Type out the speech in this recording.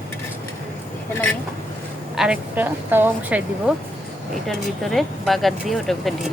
এখানে আমি আরেকটা তাওয়া বসাই দিব, এটার ভিতরে বাগার দিয়ে ওটার ভিতরে ঢেলে।